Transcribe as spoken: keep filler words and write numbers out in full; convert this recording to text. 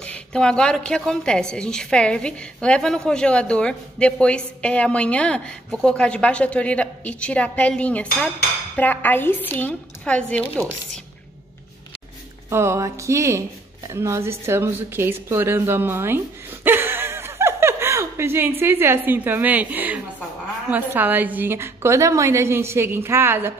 Então, agora o que acontece? A gente ferve, leva no congelador, depois, é, amanhã, vou colocar debaixo da torneira e tirar a pelinha, sabe? Pra aí sim fazer o doce. Ó, aqui nós estamos o quê? Explorando a mãe. Gente, vocês é assim também? Uma salada. Uma saladinha. Quando a mãe da gente chega em casa,